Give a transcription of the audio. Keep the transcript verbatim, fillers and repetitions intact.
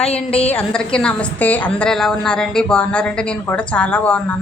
Hi అండి, అందరికీ నమస్తే. అందరు ఎలా ఉన్నారండి? బాగున్నారండి? నేను కూడా చాలా బాగున్నాను.